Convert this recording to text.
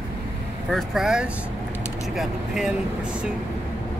First prize, she got the Penn Pursuit.